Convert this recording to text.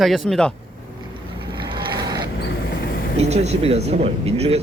하겠습니다. 2011년 3월 민중의.